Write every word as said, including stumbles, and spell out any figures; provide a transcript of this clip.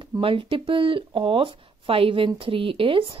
Multiple of five and three is